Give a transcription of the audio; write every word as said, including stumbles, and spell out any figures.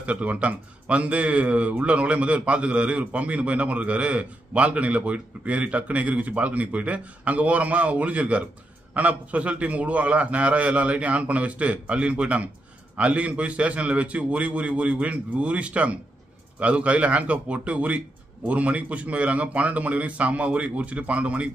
தேட்டருக்கு வந்துட்டாங்க. வந்து உள்ள நுழையும் போது இவர் பார்த்துக்கிறாரு. இவர் பம்பின்னு போய் என்ன பண்ணிருக்காரு, பால்கனியில் போயிட்டு ஏறி டக்குன்னு எகிரி குதிச்சு பால்கனிக்கு போயிட்டு அங்கே ஓரமாக ஒளிஞ்சிருக்காரு. ஆனால் ஸ்பெஷல் டீம் விடுவாங்களா? நேராக எல்லா லைட்டையும் ஆன் பண்ண வச்சுட்டு அள்ளின்னு போயிட்டாங்க. அள்ளின்னு போய் ஸ்டேஷனில் வச்சு உரி உரி உரி உரின்னு உரிச்சிட்டாங்க. அதுவும் கையில் ஹேண்ட் கப் போட்டு உரி ஒரு மணிக்கு புடிச்சிட்டு போயிடறாங்க. பன்னெண்டு மணி வரைக்கும் செம்ம உரி உரிச்சிட்டு பன்னெண்டு மணிக்கு.